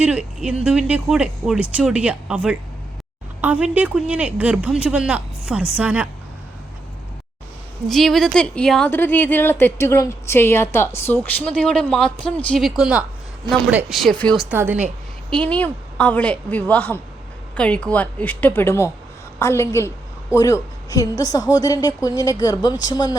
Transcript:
ഒരു ഹിന്ദുവിന്റെ കൂടെ ഒളിച്ചോടിയ അവൾ, അവന്റെ കുഞ്ഞിനെ ഗർഭം ചുമന്ന ഫർസാന, ജീവിതത്തിൽ യാതൊരു രീതിയിലുള്ള തെറ്റുകളും ചെയ്യാത്ത സൂക്ഷ്മതയോടെ മാത്രം ജീവിക്കുന്ന നമ്മുടെ ഷെഫി ഉസ്താദിനെ ഇനിയും അവളെ വിവാഹം കഴിക്കുവാൻ ഇഷ്ടപ്പെടുമോ? അല്ലെങ്കിൽ ഒരു ഹിന്ദു സഹോദരന്റെ കുഞ്ഞിനെ ഗർഭം ചുമന്ന്